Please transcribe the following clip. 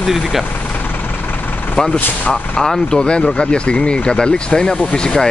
Συντηρητικά. Πάντως, αν το δέντρο κάποια στιγμή καταλήξει, θα είναι από φυσικά.